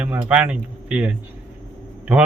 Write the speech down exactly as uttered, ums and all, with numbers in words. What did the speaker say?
એમાં પાણી પીવે.